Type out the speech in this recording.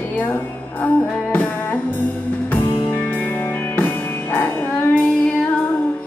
You're got a real.